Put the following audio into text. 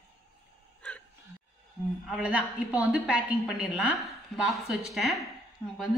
அவ்வளோதான். இப்போ வந்து பேக்கிங் பண்ணிடலாம். பாக்ஸ் வச்சுட்டேன். வந்து.